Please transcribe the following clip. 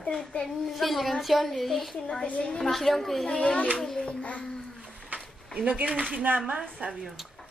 Sí, la canción le dije. Me dijeron que diga y le dije. ¿Y no quieres decir nada más, Sabio?